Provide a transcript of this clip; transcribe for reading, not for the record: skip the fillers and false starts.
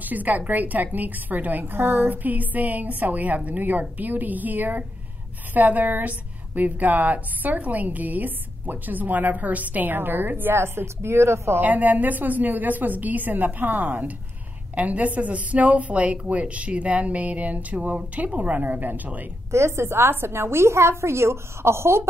She's got great techniques for doing curve piecing. So we have the New York Beauty here, feathers. We've got circling geese, which is one of her standards. Oh, yes, it's beautiful. And then this was new. This was geese in the pond. And this is a snowflake, which she then made into a table runner eventually. This is awesome. Now we have for you a whole